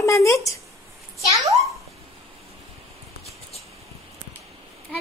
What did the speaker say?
Bandit. Shamu.